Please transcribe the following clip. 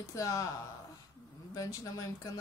Będzie na moim kanale.